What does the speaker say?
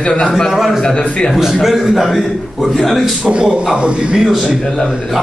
Αντιλαμβάνεστε. Που σημαίνει δηλαδή ότι αν έχεις σκοπό από τη μείωση.